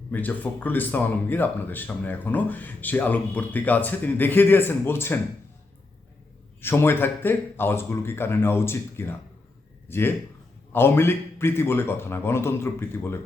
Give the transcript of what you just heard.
মির্জা ফখরুল ইসলাম আলমগীর আপনাদের সামনে এখনও সে আলোকবর্তিকা আছে, তিনি দেখিয়ে দিয়েছেন, বলছেন সময় থাকতে আওয়াজগুলো কি কানে নেওয়া উচিত কিনা, যে আওয়ামী লীগ প্রীতি বলে কথা না, গণতন্ত্র প্রীতি বলে।